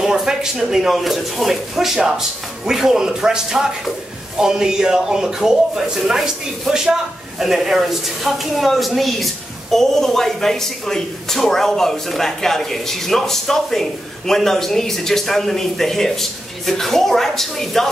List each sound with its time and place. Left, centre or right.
0.0 s speech: centre